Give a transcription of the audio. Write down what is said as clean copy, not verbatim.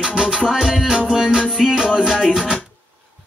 But fall in love when I see those eyes.